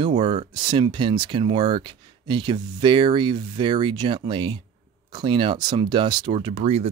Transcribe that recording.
Newer SimPins can work, and you can very, very gently clean out some dust or debris.